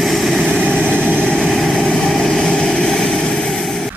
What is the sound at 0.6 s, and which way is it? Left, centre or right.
Vehicle, centre.